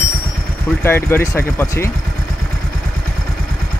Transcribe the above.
Full tight गरिसकेपछि।